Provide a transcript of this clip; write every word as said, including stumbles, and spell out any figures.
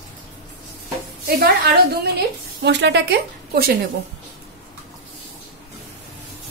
এবার আরো দু মিনিট মশলাটাকে কষে নেব।